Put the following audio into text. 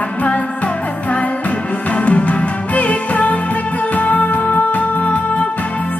만사가 난리 난리. 니꺼 내꺼.